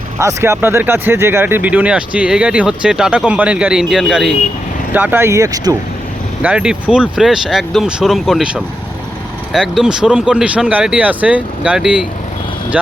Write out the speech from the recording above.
আজকে আপনাদের কাছে যে গাড়িটির ভিডিও নিয়ে আসছি, এই গাড়িটি হচ্ছে টাটা কোম্পানির গাড়ি, ইন্ডিয়ান গাড়ি, টাটা EX2। গাড়িটি ফুল ফ্রেশ, একদম শোরুম কন্ডিশন, একদম শোরুম কন্ডিশন গাড়িটি আছে। গাড়িটি।